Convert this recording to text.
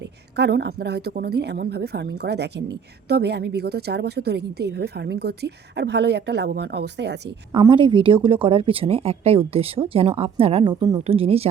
কারণ আপনারা হয়তো কোনোদিন এমনভাবে ফার্মিং করা দেখেননি। তবে আমি বিগত 4 বছর ধরে কিন্তু এইভাবে ফার্মিং করছি আর ভালোই একটা লাভবান অবস্থায় আছি। আমার এই ভিডিওগুলো করার পিছনে একটাই উদ্দেশ্য, যেন আপনারা নতুন নতুন জিনিস।